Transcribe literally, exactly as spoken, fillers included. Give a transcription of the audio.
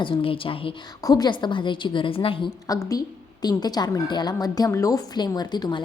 भाजून घ्यायचे आहे. खूप जास्त भाजायची गरज नाही, अगदी तीन ते चार मिनटं याला मध्यम लो फ्लेमवरती तुम्हाला.